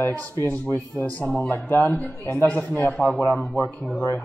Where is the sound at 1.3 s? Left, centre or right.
Centre.